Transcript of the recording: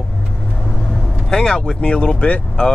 Hang out with me a little bit.